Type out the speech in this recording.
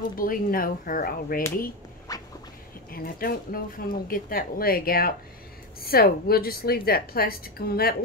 Probably know her already. And I don't know if I'm going to get that leg out. So we'll just leave that plastic on that.